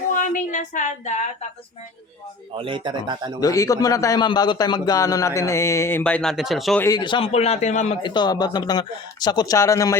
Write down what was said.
Po kaming Lazada, tapos meron din po kami. O, later, itatanong Do, ikot muna tayo, ma'am, bago tayo mag ano natin, i-invite natin sila. So, i-sample natin, ma'am, ito about na sa kutsara ng may.